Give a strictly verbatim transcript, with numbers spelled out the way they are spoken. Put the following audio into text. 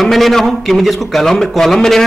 में लेना हो कि मुझे इसको कॉलम में कॉलम में लेना।